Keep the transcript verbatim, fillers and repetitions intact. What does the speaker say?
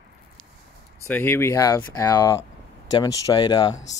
So here we have our demonstrator.